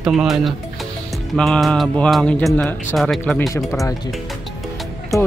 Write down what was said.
Itong mga ano, mga buhangin dyan na sa reclamation project. Ito.